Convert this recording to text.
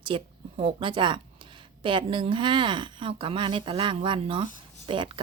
76 เนาะจ้ะ 815 เฮาก็มาในตารางวันเนาะ 8